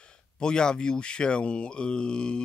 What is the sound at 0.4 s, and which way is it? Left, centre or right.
Speech, left.